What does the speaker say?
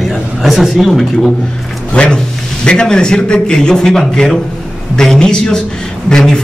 Ayala. ¿Es así o me equivoco? Bueno, déjame decirte que yo fui banquero de inicios de mi